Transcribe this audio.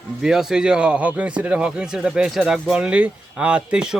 বিয়াস এই যে হকিংসের, এটা হকিংসের, এটা প্রাইসটা রাখবো অনলি 2300।